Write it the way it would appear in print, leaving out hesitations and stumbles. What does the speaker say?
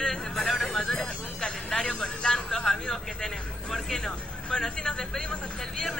De Palabras Mayores algún calendario con tantos amigos que tenemos, ¿por qué no? Bueno, así nos despedimos hasta el viernes.